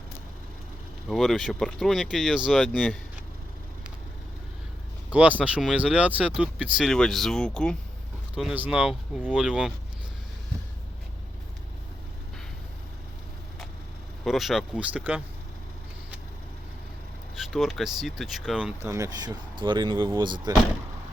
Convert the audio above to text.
Говорив, що парктроніки є задні. Класна шумоізоляція тут, підсилювач звуку, хто не знав, у Volvo. Хороша акустика. Шторка, сіточка, вон там, якщо тварин вивозите.